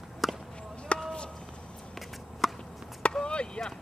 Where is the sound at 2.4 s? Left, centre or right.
Centre.